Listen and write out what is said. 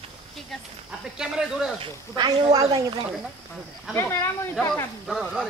ঠিক আছে। আপনি ক্যামেরায় ধরে আসবেন। আমি ওয়াল ভেঙে যাই। ক্যামেরা মই তাকাবি।